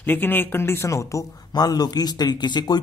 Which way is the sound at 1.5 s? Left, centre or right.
Left.